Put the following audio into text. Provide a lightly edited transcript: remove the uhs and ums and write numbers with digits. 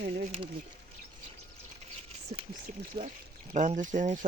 Öyle özgürlük. Sıkmış sıkmışlar. Ben de senin.